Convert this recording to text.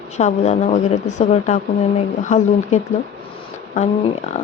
साबुदाणा वगैरे ते सगळं टाकून हलवून घेतलं आणि.